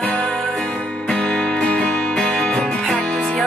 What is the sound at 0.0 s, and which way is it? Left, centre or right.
Music, left.